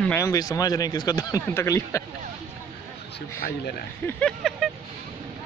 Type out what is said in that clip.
Ma'am भी समझ रहे हैं कि इसको दौड़ने में तकलीफ है। छुपा ही लेना है।